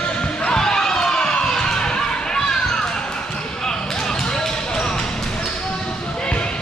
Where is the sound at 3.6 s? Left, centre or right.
Centre.